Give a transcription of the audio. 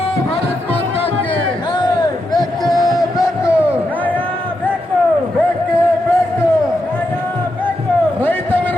ಭಾರತ್ ಮಾತಾ ಕಿ! ಬೇಕೇ ಬೇಕು, ಬೇಕೇ ಬೇಕು. ರೈತ.